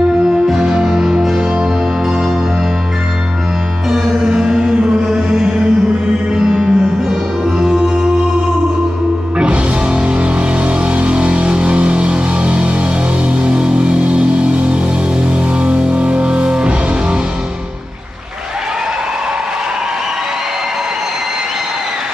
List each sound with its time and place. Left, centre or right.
0.6 s music: centre
3.9 s music: centre
9.4 s music: centre